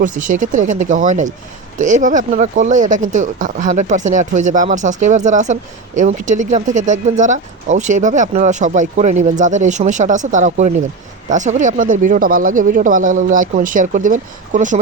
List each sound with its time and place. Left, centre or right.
0.0 s speech: right